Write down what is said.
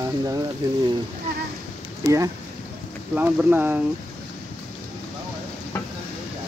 Jalan sini. Iya. Selamat berenang.